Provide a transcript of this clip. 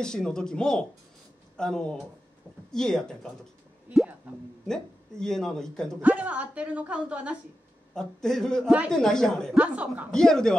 信の時も家やったやんか、あの時。家やった。ね、家のあの1階の時。あれは合ってるのカウントはなし。合ってる、合ってないやん、あれ。あ、そうか。リアルでは。